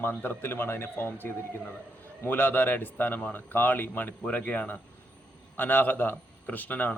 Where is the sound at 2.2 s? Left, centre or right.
Left.